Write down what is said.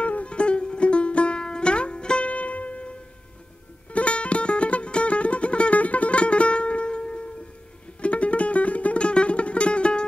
(no speech)